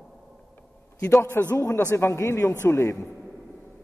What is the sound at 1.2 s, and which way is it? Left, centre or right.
Speech, left.